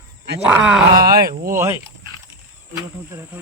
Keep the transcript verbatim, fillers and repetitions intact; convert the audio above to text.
વાહ, વો હે.